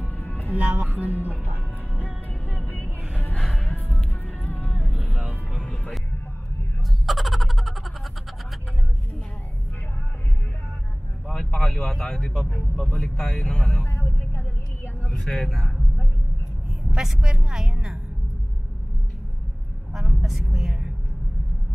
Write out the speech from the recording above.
Ang lawak ng lupa. Lalawak ng lupa. Bakit pakaliwa tayo? Di pa pabalik tayo ng ano? Lucena. Pa-square nga yan ah. Parang pa-square.